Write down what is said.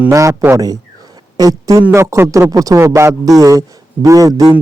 না পড়ে। এই তিন নক্ষত্র প্রথমে বাদ দিয়ে বিয়ের দিন।